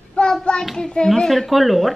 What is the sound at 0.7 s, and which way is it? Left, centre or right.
A child's voice, centre.